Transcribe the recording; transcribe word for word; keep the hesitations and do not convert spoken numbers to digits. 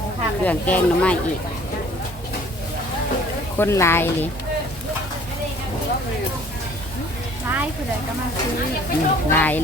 เครื่องแกงหน่อไม้อีก คนหลายเลย หลายผู้ใดก็มาซื้อ อืมหลาย